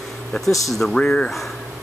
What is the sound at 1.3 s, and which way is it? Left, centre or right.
Speech, centre.